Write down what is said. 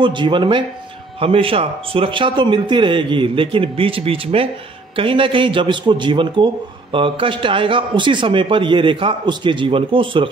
जीवन में हमेशा सुरक्षा तो मिलती रहेगी, लेकिन बीच बीच में कहीं ना कहीं जब इसको जीवन को कष्ट आएगा उसी समय पर यह रेखा उसके जीवन को सुरक्षा।